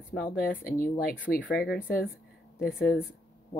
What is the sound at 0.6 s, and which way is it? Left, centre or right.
Speech, left.